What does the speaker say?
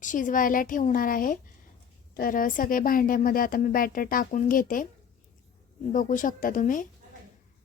शिजवायला ठेवणार आहे. तर सगळे भांड्यामध्ये आता मी बॅटर टाकून घेते, बघू शकता तुम्ही.